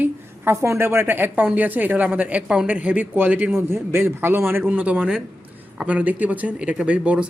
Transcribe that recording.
Half পাউন্ডের পর একটা 1 পাউন্ডই আছে। এটা হলো আমাদের 1 পাউন্ডের হেভি কোয়ালিটির মধ্যে বেশ ভালো মানের, উন্নত মানের। আপনারা দেখতে পাচ্ছেন এটা একটা বেশ বড়।